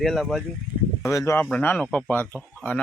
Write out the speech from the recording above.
ડેલા બાજુ. હવે જો આપણે નાનો કપા હતો આ.